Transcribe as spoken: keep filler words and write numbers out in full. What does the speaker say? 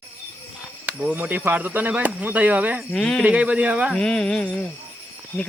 બહુ મોટી ફાડતો તો ને ભાઈ, શું થયું હવે? નીકળી ગઈ બધી હવા? હમ હમ હમ.